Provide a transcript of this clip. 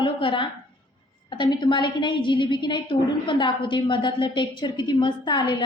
Follow करा. आता मी तुम्हाला की नाही जिलेबी की नाही तोडून पण दाखवते, मधातलं टेक्स्चर किती मस्त आलेलं.